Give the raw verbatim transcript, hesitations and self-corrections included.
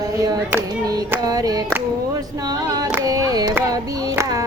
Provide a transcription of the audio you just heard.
જેની ઘરે કૃષ્ણ દેવ.